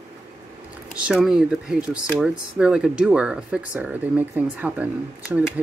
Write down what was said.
Show me the Page of Swords. They're like a doer, a fixer. They make things happen. Show me the Page.